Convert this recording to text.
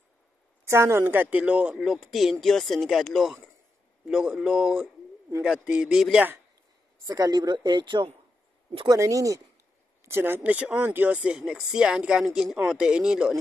Tsano ngati lo ktin Dios, ngati lo ngati Biblia, saka libro Hecho. Nchkuna nini, china nech on Dios, nek sia ndikanu kin on te ni lo.